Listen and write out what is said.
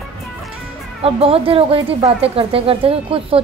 और बहुत देर हो गई थी बातें करते करते, तो खुद सोच।